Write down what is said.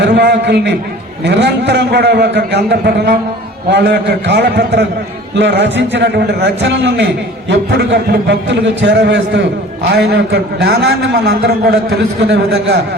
నిర్వాహకుల్ని నిరంతరం కూడా ఒక గ్రంథ పఠనం, వాళ్ళ యొక్క కాలపత్రంలో రచించినటువంటి రచనలని ఎప్పటికప్పుడు భక్తులకు చేరవేస్తూ ఆయన యొక్క జ్ఞానాన్ని మనందరం కూడా తెలుసుకునే విధంగా.